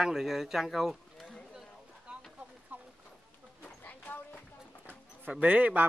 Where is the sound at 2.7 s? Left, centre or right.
Right.